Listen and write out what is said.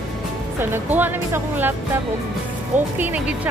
So nagkuha na mi sa akong laptop ug okay na gyud siya.